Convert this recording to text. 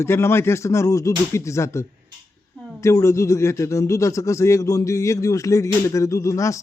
त्यांना माहिती असतं ना रोज दूध किती जातं, तेवढं दूध घेतात. आणि दुधाचं कसं एक दिवस लेट गेलं तरी दूध नास.